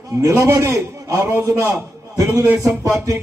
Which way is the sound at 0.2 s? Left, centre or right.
Right.